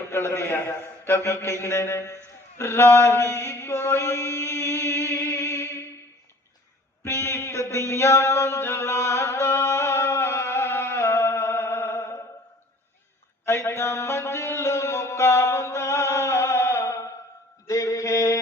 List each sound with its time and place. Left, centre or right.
0.1 s mantra: left
7.0 s mantra: left
13.4 s a sound: left
17.7 s mantra: left